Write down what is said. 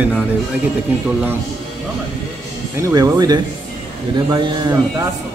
No, they like it taking too long. Anyway, where we there? We there by